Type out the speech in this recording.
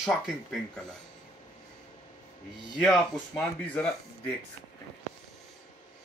Shocking pink colour, ये आप उस्मान भी जरा देख सकते हैं।